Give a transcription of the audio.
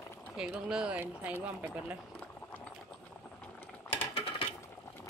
เทลงเลย ใส่รวมไปเบิดเลย